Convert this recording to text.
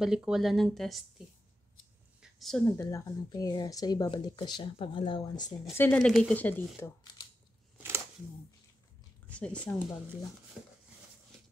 Balik ko, wala ng testy. So, nagdala ko ng pera. So, ibabalik ko siya pang allowance nila. So, ilalagay ko siya dito. Ayan. So, isang bag lang.